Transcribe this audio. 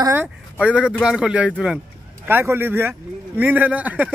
है। और ये देखो दुकान खोल लिया अभी तुरंत। काय खोल ली भैया? नींद है ना।